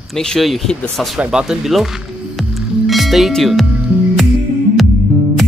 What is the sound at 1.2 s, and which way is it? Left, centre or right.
Speech, centre.